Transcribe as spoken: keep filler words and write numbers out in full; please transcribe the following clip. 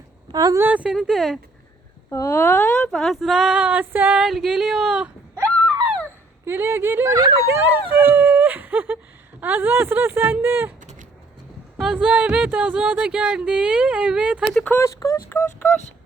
Azra seni de. Hop Azra, Asel geliyor. Geliyor geliyor geliyor geldi. Azra sıra sende. Azra evet, Azra da geldi. Evet hadi koş koş koş koş.